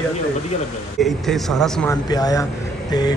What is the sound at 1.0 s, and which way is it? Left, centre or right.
Speech, centre.